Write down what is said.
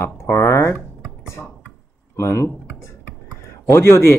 Apartment 어디 어디에.